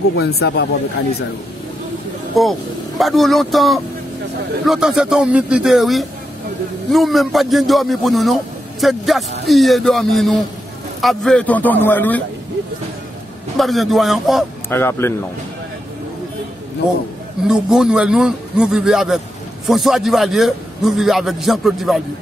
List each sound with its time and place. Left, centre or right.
0.4 s speech: left
2.4 s a man's voice: centre
13.6 s a man's voice: centre
17.5 s a man's voice: centre